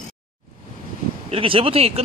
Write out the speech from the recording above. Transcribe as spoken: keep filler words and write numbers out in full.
이렇게 재부팅이 끝.